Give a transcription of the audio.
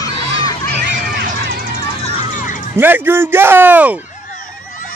Next group, go!